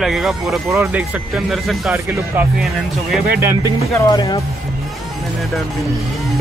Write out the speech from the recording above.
लगेगा पूरा पूरा। और देख सकते हैं अंदर से कार के लुक काफ़ी एनहेंस हो गई है। भैया डैम्पिंग भी करवा रहे हैं आप? मैंने डैम्पिंग।